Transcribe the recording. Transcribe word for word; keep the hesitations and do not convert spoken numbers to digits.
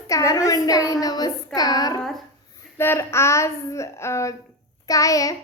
नमस्कार मंडळी, नमस्कार. तर आज अ, काय आहे?